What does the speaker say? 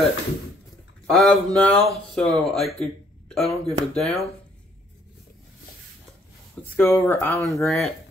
I have them now, so I don't give a damn. Let's go over Alan Grant.